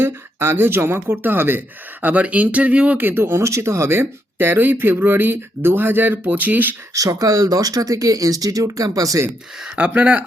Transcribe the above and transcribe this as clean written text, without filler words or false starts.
আগে জমা করতে হবে। আবার ইন্টারভিউও কিন্তু অনুষ্ঠিত হবে 13ই ফেব্রুয়ারি 2025 সকাল 10টা থেকে ইনস্টিটিউট ক্যাম্পাসে। আপনারা।